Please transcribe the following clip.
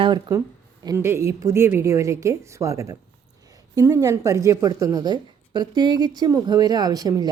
എല്ലാവർക്കും എന്റെ ഈ പുതിയ വീഡിയോയിലേക്ക് സ്വാഗതം. ഇന്ന് ഞാൻ പരിചയപ്പെടുത്തുന്നത് പ്രത്യേകിച്ച് മുഖവുര ആവശ്യമില്ല.